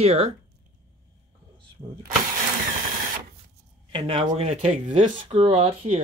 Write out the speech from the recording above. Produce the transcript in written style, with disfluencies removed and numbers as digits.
Here. And now we're going to take this screw out here.